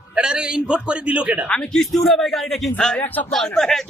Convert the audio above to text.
এটা ইনপুট করে দিল কেডা? আমি কিস্তি উঠে ভাই গাড়িটা কিনছি, এক সপ্তাহ হয় না।